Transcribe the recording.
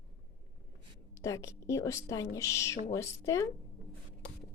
Так, і останнє шосте.